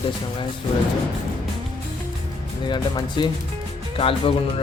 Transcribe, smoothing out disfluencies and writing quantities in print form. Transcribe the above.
పెట్టేసినాం guys, చూడొచ్చు. ఎందుకంటే మంచి కాలిపోకుండా.